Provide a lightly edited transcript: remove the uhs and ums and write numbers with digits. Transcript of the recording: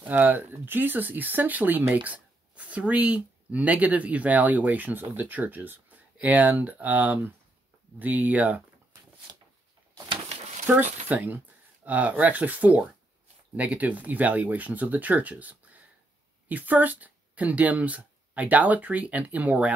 Jesus essentially makes three negative evaluations of the churches. And the first thing, or actually four negative evaluations of the churches. He first condemns idolatry and immorality.